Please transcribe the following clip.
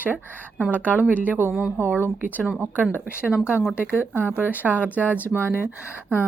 പക്ഷേ നമ്മളെക്കാളും വലിയ റൂമും ഹോളും കിച്ചണും ഒക്കെ ഉണ്ട്. പക്ഷേ നമുക്ക് അങ്ങോട്ടേക്ക് ഇപ്പോൾ ഷാർജ, അജ്മാൻ,